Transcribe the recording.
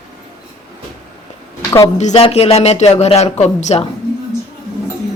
कब्जा केला म्या तुझ्या घरावर कब्जा.